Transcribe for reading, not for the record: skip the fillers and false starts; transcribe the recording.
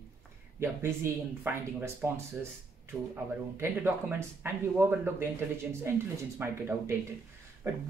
We are busy in finding responses to our own tender documents and we overlook the intelligence. Intelligence might get outdated. But